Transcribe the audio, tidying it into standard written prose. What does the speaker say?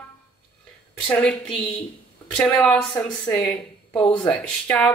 Přelitý, přelila jsem si pouze šťávu.